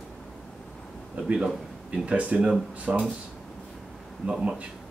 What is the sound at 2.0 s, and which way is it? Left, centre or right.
Speech, right.